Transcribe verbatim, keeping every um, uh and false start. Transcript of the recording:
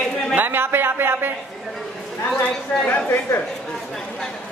Ma'am यहाँ पे यहाँ पे यहाँ पे।